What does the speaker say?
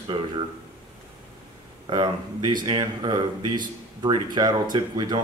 Exposure. These breed of cattle typically don't